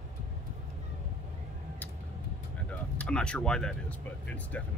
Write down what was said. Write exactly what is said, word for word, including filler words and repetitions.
And uh, I'm not sure why that is, but it's definitely.